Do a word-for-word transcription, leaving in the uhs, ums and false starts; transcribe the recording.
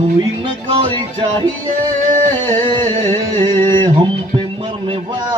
कोई न कोई चाहिए हम पे मरने वाला।